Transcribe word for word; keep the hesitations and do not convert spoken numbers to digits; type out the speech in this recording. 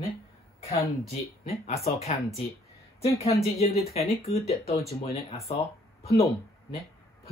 ណា kanji ណាអក្សរ kanji។ ចឹង kanji យើងរៀនថ្ងៃនេះគឺទាក់ទងជាមួយនឹងអក្សរភ្នំណា។